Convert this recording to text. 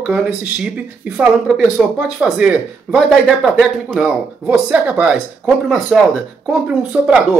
Esse chip e falando para a pessoa, pode fazer, vai dar ideia para técnico não, você é capaz, compre uma solda, compre um soprador.